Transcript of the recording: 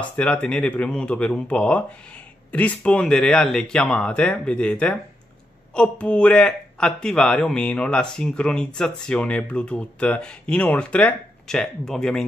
Basterà tenere premuto per un po', rispondere alle chiamate, vedete, oppure attivare o meno la sincronizzazione Bluetooth. Inoltre c'è ovviamente